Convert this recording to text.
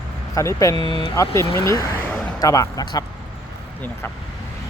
คันนี้เป็นออสตินมินิ กระบะนะครับ นี่นะครับ